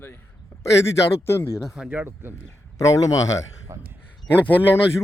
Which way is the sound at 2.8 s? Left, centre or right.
Left.